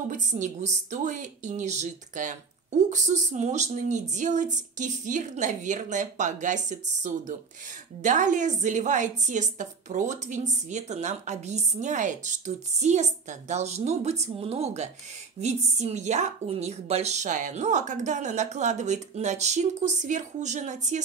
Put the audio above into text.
Быть не густое и не жидкое. Уксус можно не делать, кефир, наверное, погасит соду. Далее, заливая тесто в противень, Света нам объясняет, что теста должно быть много, ведь семья у них большая. Ну а когда она накладывает начинку сверху уже на тесто,